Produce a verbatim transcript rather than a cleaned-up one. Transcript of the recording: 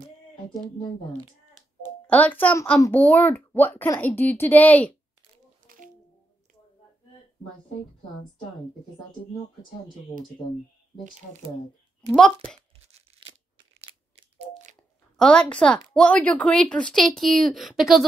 I don't know that. Alexa, I'm bored. What can I do today? My fake plants died because I did not pretend to water them. Mitch Hedberg. Bop. Alexa, what would your creators say to you because of